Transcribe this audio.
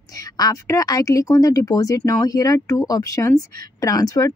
After I click on the deposit, now here are two options: transfer.